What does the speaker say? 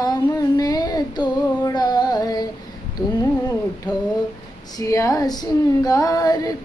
ने तोड़ा है। तुम उठो सिया सिंगार।